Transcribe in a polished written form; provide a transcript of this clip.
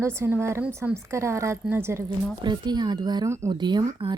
శనివారం సంస్కార ఆరాధన జరుగును. ప్రతి ఆదివారం ఉదయం 6.